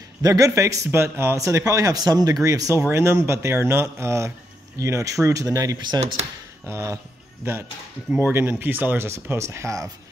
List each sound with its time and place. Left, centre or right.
0.2 s speech: right
1.4 s speech: right
2.9 s speech: right
5.8 s speech: right
6.7 s speech: right
8.2 s speech: right